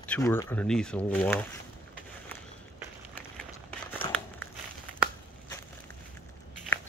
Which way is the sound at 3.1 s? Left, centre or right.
Centre.